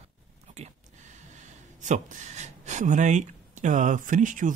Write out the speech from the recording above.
Okay, so when I finish choosing